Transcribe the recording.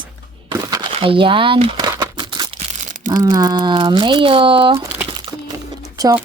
Ayan. Mga mayo.